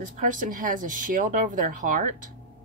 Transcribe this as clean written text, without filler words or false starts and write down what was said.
This person has a shield over their heart.